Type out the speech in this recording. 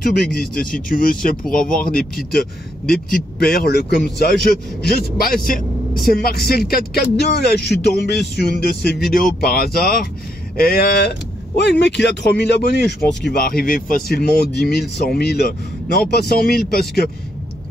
YouTube existe, si tu veux, c'est pour avoir des petites perles comme ça. Bah, c'est Marcel 442, là, je suis tombé sur une de ses vidéos par hasard. Et ouais, le mec, il a 3000 abonnés. Je pense qu'il va arriver facilement aux 10 000, 100 000. Non, pas 100 000 parce que